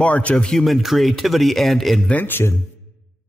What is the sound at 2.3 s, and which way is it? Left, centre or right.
Speech, left.